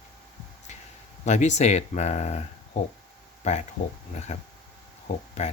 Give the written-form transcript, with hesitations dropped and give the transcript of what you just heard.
หน่วยพิเศษมา 686 นะครับ 6 8